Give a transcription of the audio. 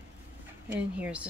And here's the